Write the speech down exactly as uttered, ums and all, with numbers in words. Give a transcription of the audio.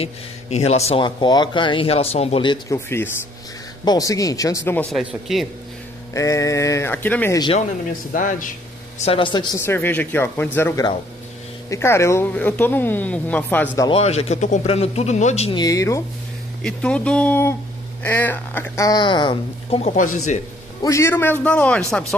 Em relação à Coca, em relação ao boleto que eu fiz. Bom, seguinte, antes de eu mostrar isso aqui, é... aqui na minha região, né, na minha cidade, sai bastante essa cerveja aqui, ó, Point zero grau. E cara, eu, eu tô num, numa fase da loja que eu tô comprando tudo no dinheiro e tudo é, a, a, como que eu posso dizer? O giro mesmo da loja, sabe? Só